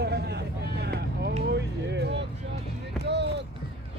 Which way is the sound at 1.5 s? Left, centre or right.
Right.